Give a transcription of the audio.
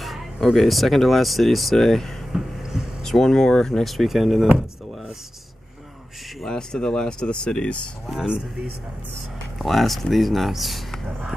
Okay, second to last cities today. There's one more next weekend, and then that's the last. Oh, shit. Last of the last of the cities. The last of these nuts. The last of these nuts.